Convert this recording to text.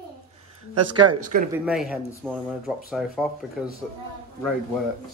Let's go. It's going to be mayhem this morning when I drop Soph off because roadworks.